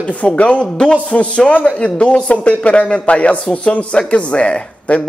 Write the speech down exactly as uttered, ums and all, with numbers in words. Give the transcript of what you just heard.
De fogão, duas funcionam e duas são temperamentais. E elas funcionam se você quiser, entendeu?